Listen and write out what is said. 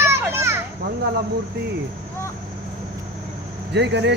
Mangalamurthy. Jai Ganesh.